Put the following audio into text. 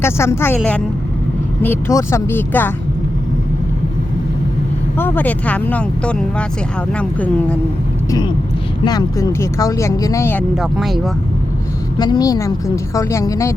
กะซัมไทยแลนด์ นิโทษซัมบีกา โอ้บ่ได้ถามน้องต้นว่าสิเอาน้ำผึ้งอัน น้ำผึ้งที่เขาเลี้ยงอยู่ในอันดอกไม้บ่ มันมีน้ำผึ้งที่เขาเลี้ยงอยู่ใน